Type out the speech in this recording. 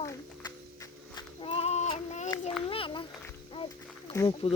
Кому подобається.